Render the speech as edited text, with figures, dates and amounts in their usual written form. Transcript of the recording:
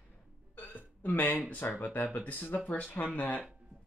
Man, sorry about that, but this is the first time that